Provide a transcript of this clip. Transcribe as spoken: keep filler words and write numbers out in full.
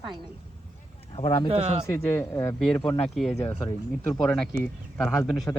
পাই নাই। আবার আমি তো শুনছি যে আহ, বিয়ের পর নাকি, এই যে সরি, মৃত্যুর পরে নাকি তার হাজবেন্ডের সাথে।